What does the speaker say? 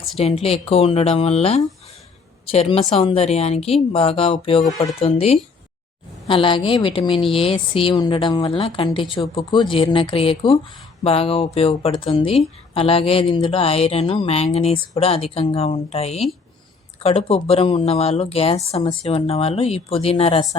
ఆక్సిడెంట్లు ఎక్కువ ఉండడం వల్ల చర్మ సౌందర్యానికి బాగా ఉపయోగపడుతుంది. అలాగే vitamin A, C ఉండడం వల్ల కంటి చూపుకు, జీర్ణక్రియకు బాగా ఉపయోగపడుతుంది. అలాగే ఇందులో ఐరన్, మ్యాంగనీస్ కూడా అధికంగా ఉంటాయి. కడుపు ఉబ్బరం ఉన్నవాళ్ళు, గ్యాస్ సమస్య ఉన్నవాళ్ళు ఈ పుదీనా రసాన్ని.